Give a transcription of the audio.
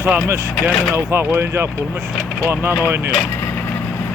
Almış, kendine ufak oyuncak bulmuş, ondan oynuyor.